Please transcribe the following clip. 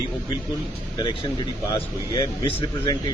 اوہ بالکل ڈائریکشن جیہڑی پاس ہوئی ہے، مس ریپریزنٹیشن۔